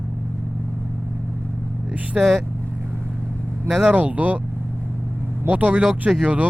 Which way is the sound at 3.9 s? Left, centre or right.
Right.